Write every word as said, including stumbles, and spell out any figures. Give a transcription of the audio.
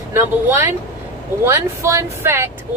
Number one, one fun fact.